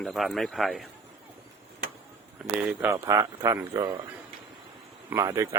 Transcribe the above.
สะพานไม้ไผ่ อันนี้ก็พระท่านก็ มาด้วยกัน